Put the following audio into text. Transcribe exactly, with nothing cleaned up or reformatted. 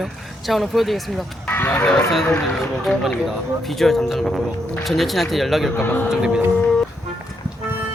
제가 오늘 보여드리겠습니다. 안녕하세요. 서현상주 유튜버 김건입니다. 비주얼 담당을 맡고요. 전 여친한테 연락이 올까봐 걱정됩니다.